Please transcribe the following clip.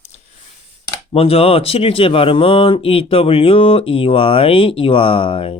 먼저 7일째 발음은 EW, EY, EY.